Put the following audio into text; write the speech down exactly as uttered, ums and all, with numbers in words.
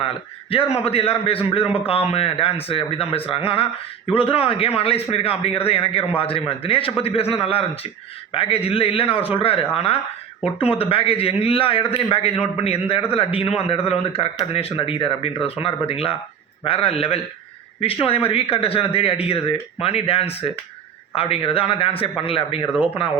ஆள். விஜயவர்மா பற்றி எல்லாரும் பேசும்பொழுது ரொம்ப காமு, டான்ஸு அப்படி தான் பேசுகிறாங்க. ஆனால் இவ்வளோ தூரம் அவன் கேம் அனலைஸ் பண்ணியிருக்கான் அப்படிங்கிறது எனக்கே ரொம்ப ஆச்சரியமா இருந்துச்சு. தினேஷை பற்றி பேசுனது நல்லா இருந்துச்சு. பேக்கேஜ் இல்லை இல்லைன்னு அவர் சொல்கிறாரு. ஆனால் ஒட்டுமொத்த பேக்கேஜ் எல்லா இடத்துலையும் பேக்கேஜ் நோட் பண்ணி எந்த இடத்துல அடிக்கணுமோ அந்த இடத்துல வந்து கரெக்டாக தினேஷ் வந்து அடிக்கிறார் அப்படின்றத சொன்னார் பார்த்தீங்களா, வேற லெவல். விஷ்ணு அதே மாதிரி வீக் கண்டஸ்டனை தேடி அடிக்கிறது, மணி டான்ஸு அப்படிங்கிறது, ஆனால் டான்ஸே பண்ணல அப்படிங்கிறது ஓப்பனாக.